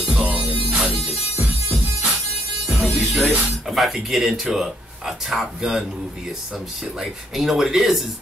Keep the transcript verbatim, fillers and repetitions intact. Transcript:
Song and the money just. I mean, you should, if I could get into a, a Top Gun movie or some shit like, and you know what it is is.